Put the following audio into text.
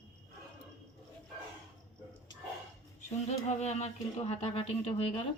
সুন্দরভাবে আমার কিন্তু হাতা কাটিংটা হয়ে গেল।